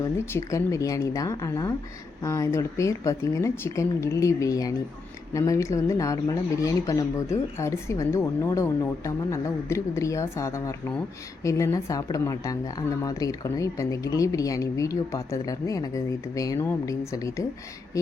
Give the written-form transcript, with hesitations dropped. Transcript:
வந்து சிக்கன் பிரியாணி தான். ஆனால் இதோட பேர் பார்த்திங்கன்னா சிக்கன் கில்லி பிரியாணி. நம்ம வீட்டில் வந்து நார்மலாக பிரியாணி பண்ணும்போது அரிசி வந்து ஒன்றோட ஒன்று ஒட்டாமல் நல்லா உதிரி உதிரியாக சாதம் வரணும், இல்லைன்னா சாப்பிட மாட்டாங்க. அந்த மாதிரி இருக்கணும். இப்போ இந்த கில்லி பிரியாணி வீடியோ பார்த்ததுலேருந்து எனக்கு இது வேணும் அப்படின்னு சொல்லிட்டு.